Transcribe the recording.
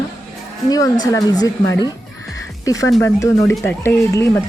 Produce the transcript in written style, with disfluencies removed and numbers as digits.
ನೀವು ಒಂದು ಸಲ ವಿಸಿಟ್ ಮಾಡಿ. ಟಿಫನ್ ಬಂತು ನೋಡಿ, ತಟ್ಟೆ ಇಡ್ಲಿ ಮತ್ತು.